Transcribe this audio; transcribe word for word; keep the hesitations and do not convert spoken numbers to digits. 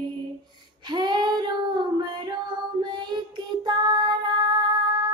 है रोम रोम एक तारा।